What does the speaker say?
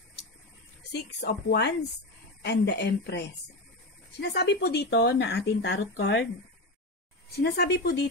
Six of Wands, and the Empress. Sinasabi po dito na ating tarot card. Sinasabi po dito